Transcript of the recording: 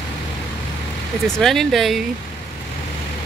It is raining day.